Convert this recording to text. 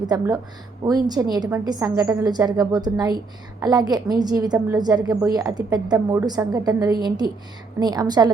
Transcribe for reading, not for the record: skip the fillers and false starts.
జీవితంలో ఊహించని ఎటువంటి సంఘటనలు జరగబోతున్నాయి, అలాగే మీ జీవితంలో జరగబోయే అతిపెద్ద 3 సంఘటనలు ఏంటి అనే అంశాల.